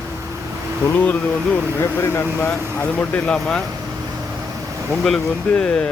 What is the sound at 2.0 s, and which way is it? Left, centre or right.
Speech, left.